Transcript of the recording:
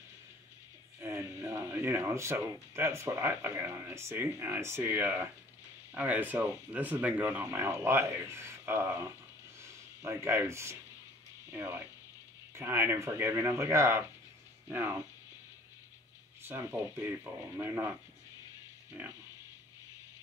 And, you know, so that's what I look at and I see. And I see, okay, so this has been going on my whole life. Like I was, you know, like kind and forgiving. I'm like, you know, simple people, and they're not, you know.